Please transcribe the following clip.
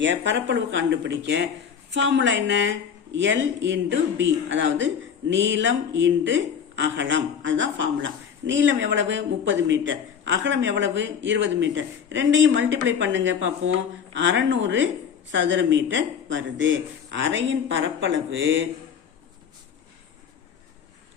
பரப்பளவு கண்டுபிடிக்க ஃபார்முலா என்ன? L into B, அதாவது நீளம் இன்டு அகலம். அதுதான் ஃபார்முலா. நீளம் எவ்வளவு? 30 மீட்டர். அகலம் எவ்வளவு? 20 மீட்டர். ரெண்டையும் மல்டிப்ளை பண்ணுங்க பார்ப்போம். 600 சதுர மீட்டர் வருது. அறையின் பரப்பளவு.